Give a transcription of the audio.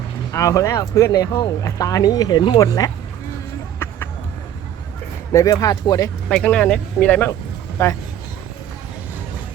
เอาแล้วเพื่อนในห้องตานี้เห็นหมดแล้ว ในเบี้ยผ้าทัวร์เด้ไปข้างหน้าเนี่ยมีอะไรมั่งไป